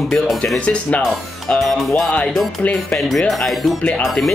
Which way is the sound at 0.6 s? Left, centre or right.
Left.